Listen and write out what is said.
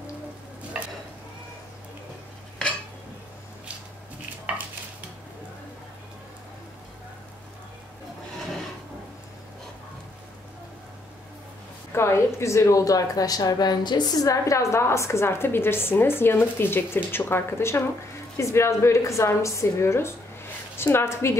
Gayet güzel oldu arkadaşlar bence. Sizler biraz daha az kızartabilirsiniz. Yanık diyecektir birçok arkadaş ama biz biraz böyle kızarmış seviyoruz. Şimdi artık video